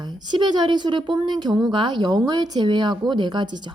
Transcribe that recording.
10의 자릿수를 뽑는 경우가 0을 제외하고 4가지죠.